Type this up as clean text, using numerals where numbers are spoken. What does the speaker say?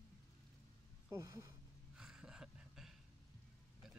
Got